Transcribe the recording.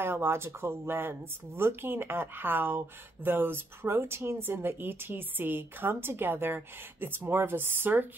Biological lens, looking at how those proteins in the ETC come together. It's more of a circular.